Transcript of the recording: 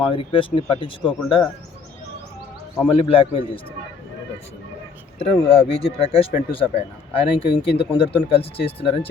మా రిక్వెస్ట్ని పట్టించుకోకుండా మమ్మల్ని బ్లాక్మెయిల్ చేస్తున్నారు. విజి ప్రకాష్ పెంటూసాప్ ఆయన ఇంత కొందరితో కలిసి చేస్తున్నారని.